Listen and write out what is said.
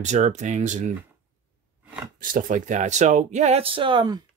Observe things and stuff like that. So yeah, that's